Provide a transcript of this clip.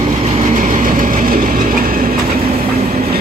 (no speech)